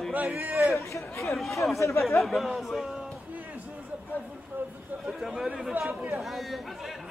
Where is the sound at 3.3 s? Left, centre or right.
Right.